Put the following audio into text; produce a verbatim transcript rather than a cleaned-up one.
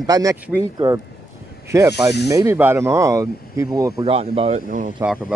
By next week or shit, by maybe by tomorrow, people will have forgotten about it and no one will talk about it.